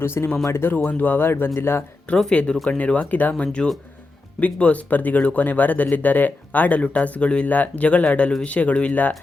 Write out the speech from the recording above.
Cinema ಮಾಡಿದರೂ ಒಂದು award ಬಂದಿಲ್ಲ. ಟ್ರೋಫಿ ಎದುರು ಕಣ್ಣೀರು ಹಾಕಿದ ಮಂಜು. ಬಿಗ್ ಬಾಸ್ ಸ್ಪರ್ಧಿಗಳು ಕೊನೆ ವಾರದಲ್ಲಿದ್ದಾರೆ. ಆಡಲು ಟಾಸ್ಕ್ಗಳು ಇಲ್ಲ, ಜಗಳಾಡಲು ವಿಷಯಗಳು ಇಲ್ಲ.